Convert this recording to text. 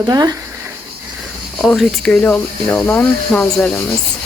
Da Ohrid Gölü ile olan manzaramız.